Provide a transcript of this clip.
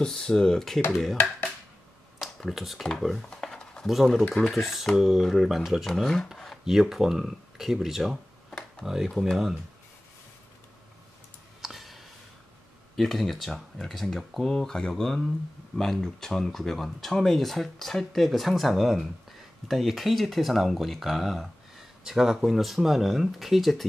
블루투스 케이블이에요. 블루투스 케이블. 무선으로 블루투스를 만들어주는 이어폰 케이블이죠. 여기 보면 이렇게 생겼죠. 이렇게 생겼고 가격은 16,900원. 처음에 이제 살 때 그 상상은 일단 이게 KZ에서 나온 거니까 제가 갖고 있는 수많은 KZ